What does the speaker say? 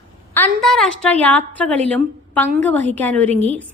അന്താരാഷ്ട്ര യാത്രകളിലും പങ്ക് വഹിക്കാനൊരുങ്ങി.